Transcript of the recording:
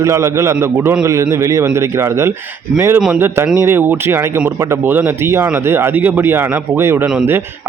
தொழிலாளர்கள் அந்த குடோன்களிலிருந்து வெளியே வந்திருக்கிறார்கள். மேலும் வந்து தண்ணீரை ஊற்றி அணைக்க முற்பட்ட போது அந்த தீயானது அதிகப்படியான புகையுடன் வந்து